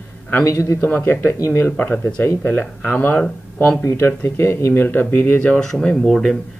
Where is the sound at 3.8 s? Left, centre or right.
Left.